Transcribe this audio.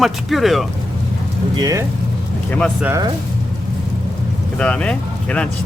정말 특별해요. 여기에 게맛살, 그 다음에 계란.